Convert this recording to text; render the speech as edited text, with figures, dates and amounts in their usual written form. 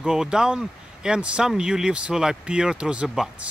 Go down and some new leaves will appear through the buds.